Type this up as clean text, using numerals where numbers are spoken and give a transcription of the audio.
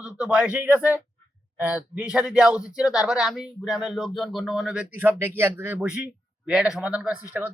উপযুক্ত বয়স হয়ে গেছে, বিয়ে শাদী দেওয়া উচিত ছিল। তারপরে আমি গ্রামের লোকজন, গণ্যমান্য ব্যক্তি সব ডেকে এক জায়গায় বসি, বিয়েটা সমাধান করার চেষ্টা।